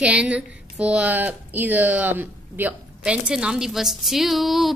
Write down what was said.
For either Ben 10 Omniverse 2.